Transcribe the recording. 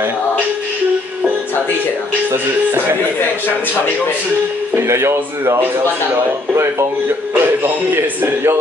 啊，场地钱啊，这是场地费，商场优势。你的优势哦，优势哦，瑞丰夜市优。